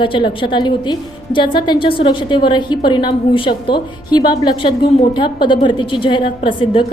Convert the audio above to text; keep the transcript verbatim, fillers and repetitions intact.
लक्षात आली होती, ज्याचा त्यांच्या सुरक्षतेवरही परिणाम होऊ शकतो. ही बाब लक्षात घेऊन मोठ्या पदभरतीची जाहिरात प्रसिद्ध.